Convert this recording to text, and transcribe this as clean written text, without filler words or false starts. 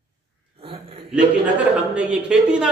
लेकिन अगर हमने ये खेती ना